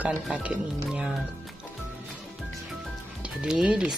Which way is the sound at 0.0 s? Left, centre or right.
Centre.